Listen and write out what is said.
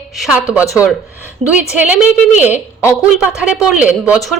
7 বছর। দুই ছেলে মেয়েকে নিয়ে অকুল পাথারে পড়লেন বছর।